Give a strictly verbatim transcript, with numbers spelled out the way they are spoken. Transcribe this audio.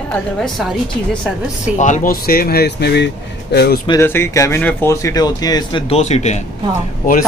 Otherwise सारी चीजें service same almost same है इसमें भी। उसमें जैसे कि कैबिन में फोर सीटें होती हैं, इसमें दो सीटें हैं। हाँ। और।